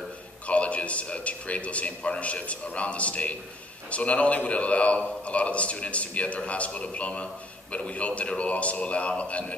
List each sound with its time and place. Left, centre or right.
0.5 s a man's voice: left